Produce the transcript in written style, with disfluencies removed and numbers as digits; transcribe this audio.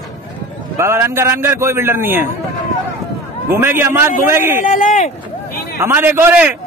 बाबा run कर, run कर, कोई बिल्डर नहीं है। घूमेगी अमाद, घूमेगी अमाद, एक और है।